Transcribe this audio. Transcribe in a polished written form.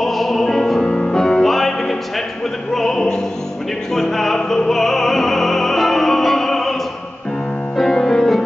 Why be content with a grove when you could have the world?